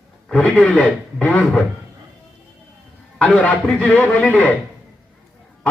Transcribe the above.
घरी गेलेले आहेत दिवसभर आणि रात्रीची वेळ झालेली आहे.